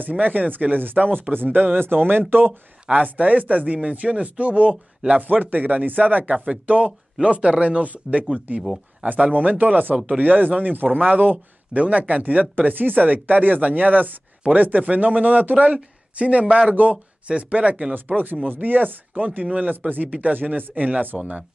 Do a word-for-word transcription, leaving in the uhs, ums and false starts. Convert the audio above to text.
Imágenes que les estamos presentando en este momento, hasta estas dimensiones tuvo la fuerte granizada que afectó los terrenos de cultivo. Hasta el momento las autoridades no han informado de una cantidad precisa de hectáreas dañadas por este fenómeno natural. Sin embargo, se espera que en los próximos días continúen las precipitaciones en la zona.